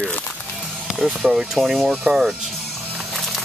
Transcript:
There's probably 20 more cards.